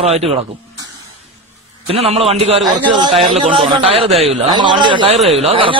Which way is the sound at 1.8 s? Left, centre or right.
Centre.